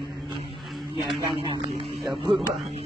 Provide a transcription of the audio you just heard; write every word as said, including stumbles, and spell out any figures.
Ni akan ha. Cabut, Pak.